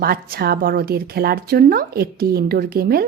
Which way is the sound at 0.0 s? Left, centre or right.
Right.